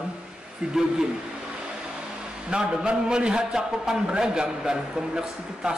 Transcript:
Video game. Nah, dengan melihat cakupan beragam dan kompleksitas